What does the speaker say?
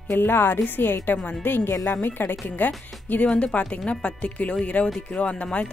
எல்லா அரிசி ஐட்டம் வந்து இங்கே எல்லாமே கிடைக்குங்க. இது வந்து பார்த்திங்கன்னா 10 கிலோ 20 கிலோ அந்த மாதிரி.